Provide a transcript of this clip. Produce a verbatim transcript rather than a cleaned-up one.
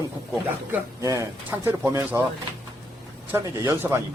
굽고 약간. 예, 상태를 보면서 처음에 이제 연습하니.